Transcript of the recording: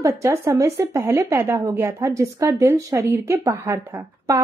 बच्चा समय से पहले पैदा हो गया था जिसका दिल शरीर के बाहर था।